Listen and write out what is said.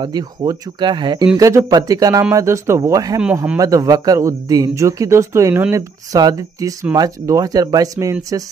शादी हो चुका है। इनका जो पति का नाम है दोस्तों वो है मोहम्मद वकरुद्दीन, जो कि दोस्तों इन्होंने शादी 30 मार्च 2022 में इनसे